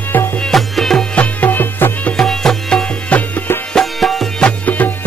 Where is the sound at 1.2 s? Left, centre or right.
Left.